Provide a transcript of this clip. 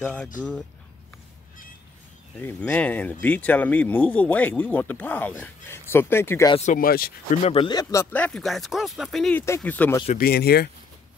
God good? Amen. And the bee telling me, move away. We want the pollen. So thank you guys so much. Remember, live, love, laugh, you guys. Grow stuff you need. Thank you so much for being here.